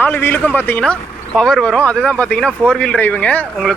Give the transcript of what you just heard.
4 வீலுக்கும் பார்த்தீங்கன்னா பவர் வரும். அதுதான் பார்த்தீங்கன்னா 4 வீல் டிரைவுங்க. உங்களுக்கு.